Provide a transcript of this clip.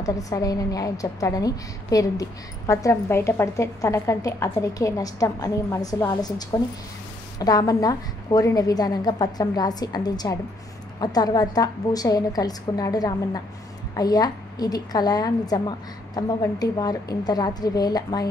అతను సరైన న్యాయం చెప్తాడని పేరుంది. పత్రం బయటపడితే తనకంటే అతనికే నష్టం అని మనసులో ఆలోచించుకొని రామన్న కోరిన విధానంగా పత్రం రాసి అందించాడు. ఆ తర్వాత భూషయ్యను కలుసుకున్నాడు రామన్న. అయ్యా, ఇది కలయా నిజమా? తమ వంటి వారు ఇంత రాత్రి వేళ మా